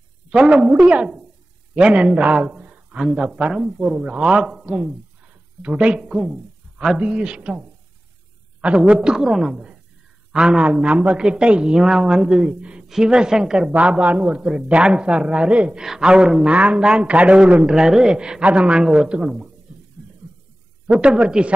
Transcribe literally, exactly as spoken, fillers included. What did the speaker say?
சொல்ல முடியாது. ஏனென்றால் அந்த பரம்பொருள் ஆக்கும் துடைக்கும், அது இஷ்டம், அதை ஒத்துக்கிறோம் நம்ம. ஆனால் நம்ம கிட்ட இவன் வந்து சிவசங்கர் பாபான்னு ஒருத்தர் டான்ஸ் ஆடுறாரு, அவர் நான் தான் கடவுளுன்றாரு, அதை நாங்கள் ஒத்துக்கணுமா? புட்டபர்த்தி.